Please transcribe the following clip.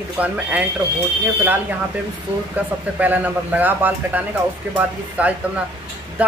दुकान में एंटर होती है। फिलहाल यहाँ पे भी सूट का सबसे पहला नंबर लगा बाल कटाने का। उसके बाद ये साजिद अपना।